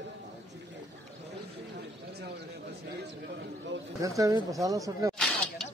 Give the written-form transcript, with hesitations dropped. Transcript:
मिर्चा भी मसाला सुट्टने।